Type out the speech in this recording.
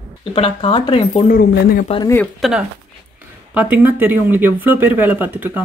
இப்போ நான் காட்டுறேன் என் பொண்ணு ரூம்லேருந்து. இங்கே பாருங்கள், எத்தனை பார்த்தீங்கன்னா தெரியும் உங்களுக்கு எவ்வளோ பேர் வேலை பார்த்துட்டு இருக்காங்க.